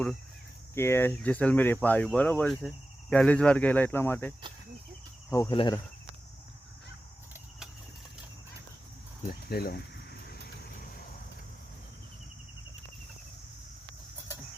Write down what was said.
કે જેસલમેર એપા આવ્યું, બરોબર છે. પહેલી જ વાર ગયેલા એટલા માટે. હો હેલે હેરા લે લઈ લઉં.